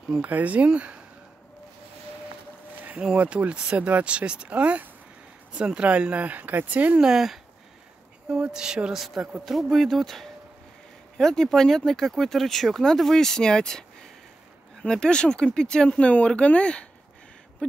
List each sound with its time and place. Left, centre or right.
0.2 s speech: right
3.2 s speech: right
7.0 s speech: centre
9.0 s speech: centre